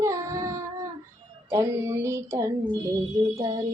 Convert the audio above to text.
తల్లిదండ్రులు.